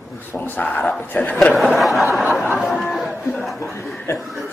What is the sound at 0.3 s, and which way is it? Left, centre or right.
A man's voice, left.